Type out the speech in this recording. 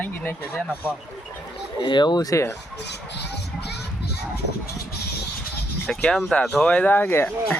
ભાંગી નાખ્યા છે એના પગ. એવું છે તો કેમ થા ધોવાઈ દા કે?